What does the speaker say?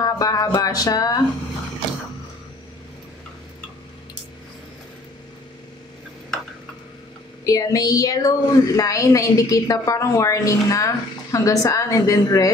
Mahaba-haba siya. Ayan, may yellow line na indicate na parang warning na hanggang saan, and then red.